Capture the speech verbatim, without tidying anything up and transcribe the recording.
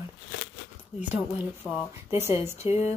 Please don't let it fall. This is two.